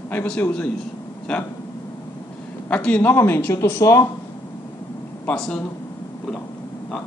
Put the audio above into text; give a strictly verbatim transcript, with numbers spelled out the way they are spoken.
Aí você usa isso, certo? Aqui, novamente, eu estou só passando por alto, tá?